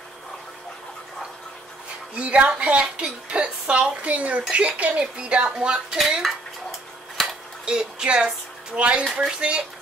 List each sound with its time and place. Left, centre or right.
2.1 s a woman's voice: centre
7.2 s a sound: centre
7.6 s speech: centre